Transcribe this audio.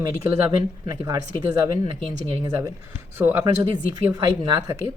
মেডিকেলে যাবেন নাকি ভার্সিটিতে যাবেন নাকি ইঞ্জিনিয়ারিংয়ে যাবেন। সো আপনার যদি জিপিএ 5 না থাকে।